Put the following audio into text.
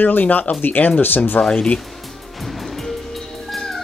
Clearly not of the Anderson variety.